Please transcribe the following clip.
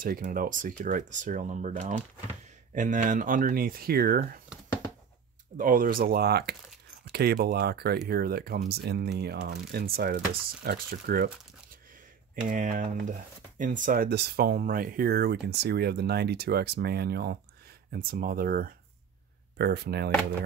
Taking it out so you could write the serial number down. And then underneath here, oh, there's a lock, a cable lock right here that comes in the inside of this extra grip. And inside this foam right here, we can see we have the 92X manual and some other paraphernalia there.